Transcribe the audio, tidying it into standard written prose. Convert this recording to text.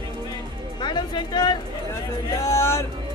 Madam centre. Centre.